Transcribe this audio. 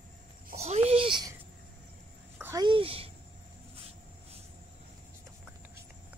Guys, guys.